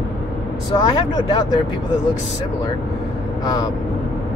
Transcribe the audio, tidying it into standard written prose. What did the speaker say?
So I have no doubt there are people that look similar.